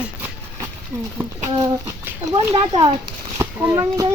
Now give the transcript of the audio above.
Bon datat. Kumanyi.